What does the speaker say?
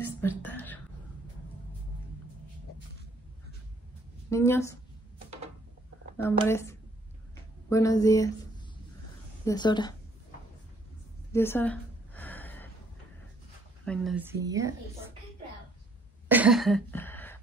Despertar. Niños, amores, buenos días. Ya es hora. Ya es hora. Buenos días. ¿Por qué grabas?